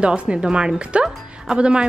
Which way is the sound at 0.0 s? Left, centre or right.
Right.